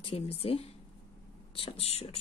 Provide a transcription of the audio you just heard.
Motifimizi çalışıyoruz.